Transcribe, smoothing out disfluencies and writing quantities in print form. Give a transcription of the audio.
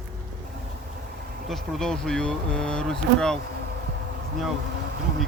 Тож продовжую, розібрав, зняв другий.